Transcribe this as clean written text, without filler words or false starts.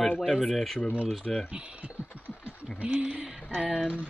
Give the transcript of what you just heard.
Every day should be Mother's Day.